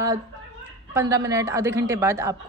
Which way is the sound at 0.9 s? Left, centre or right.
Centre.